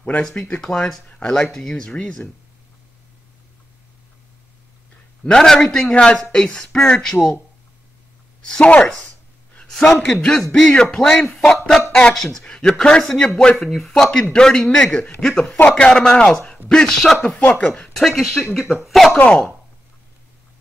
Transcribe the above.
When I speak to clients, I like to use reason. Not everything has a spiritual source. Some could just be your plain fucked up actions. You're cursing your boyfriend, you fucking dirty nigga. Get the fuck out of my house. Bitch, shut the fuck up. Take your shit and get the fuck on.